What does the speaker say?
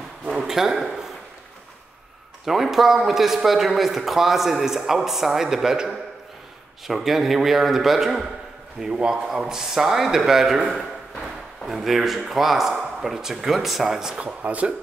Okay. The only problem with this bedroom is the closet is outside the bedroom. So again, here we are in the bedroom. And you walk outside the bedroom and there's your closet. But it's a good sized closet.